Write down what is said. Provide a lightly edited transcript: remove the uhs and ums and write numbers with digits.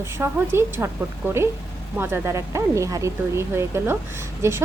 সহজেই ঝটপট করে মজাদার একটা নেহারি তৈরি হয়ে গেল। যেসব।